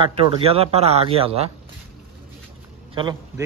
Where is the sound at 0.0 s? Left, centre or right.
Right.